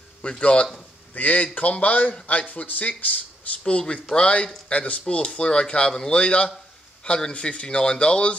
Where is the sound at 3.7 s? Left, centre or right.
Left.